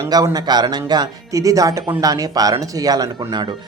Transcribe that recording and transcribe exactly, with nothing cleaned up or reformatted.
ఉన్న కారణంగా తిథి దాటకుండానే పారణ చేయాలనుకున్నాడు.